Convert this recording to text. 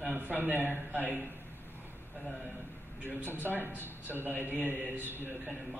From there, I drew up some signs. So the idea is, kind of.